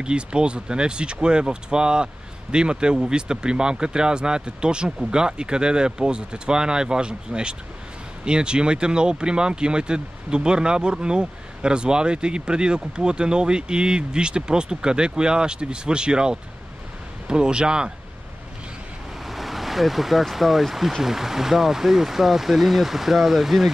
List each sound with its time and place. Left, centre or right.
0.0 s speech: centre
19.2 s speech: centre